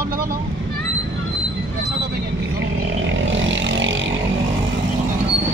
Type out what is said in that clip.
लगा लो। Extra topping है इनकी दोनों।